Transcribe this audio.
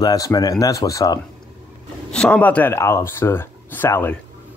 Last minute, and that's what's up. Something about that olive salad.